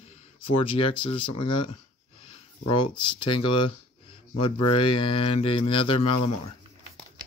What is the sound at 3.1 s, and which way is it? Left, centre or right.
Speech, left.